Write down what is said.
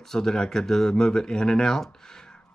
so that I could move it in and out.